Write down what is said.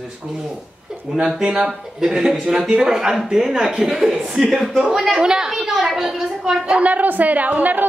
Es como una antena de televisión antigua. ¿Pero antena qué? ¿Cierto? Una minora con lo que no se corta. Una rosera, una